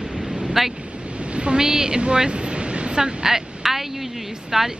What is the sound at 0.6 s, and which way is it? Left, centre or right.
Speech, centre.